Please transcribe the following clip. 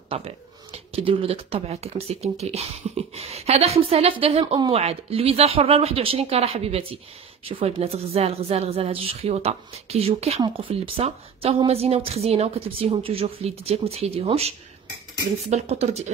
الطبع كيديروا له داك الطبع هكاك مسكين كي هذا 5000 درهم ام معاد، لويزا حره 21 carats حبيباتي. شوفوا البنات غزال غزال غزال، هاد جوج خيوطه كيجيو كيحمقوا في اللبسه، حتى هما زينة وتخزينه وكتلبسيهم toujours في اليد ديالك ما تحيديهمش. بالنسبة للقطر.